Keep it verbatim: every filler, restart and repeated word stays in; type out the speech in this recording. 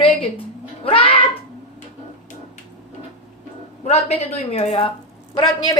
Buraya git. Murat! Murat beni duymuyor ya. Murat niye